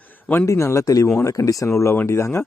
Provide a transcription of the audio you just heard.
வண்டி நல்ல தெளிவான கண்டிஷனில் உள்ள வண்டி தாங்க.